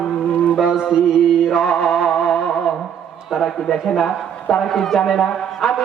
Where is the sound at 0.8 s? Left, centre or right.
Centre.